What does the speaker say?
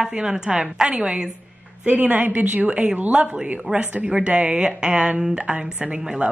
Half the amount of time. Anyways, Sadie and I bid you a lovely rest of your day, and I'm sending my love.